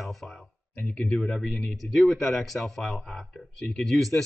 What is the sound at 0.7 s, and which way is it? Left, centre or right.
Speech, left.